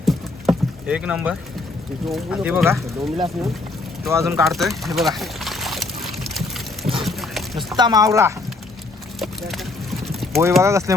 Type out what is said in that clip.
एक नंबर. ते बघा, तो अजून काढतोय. हे बघा, नुसता मावरा. होय, बघा कसले.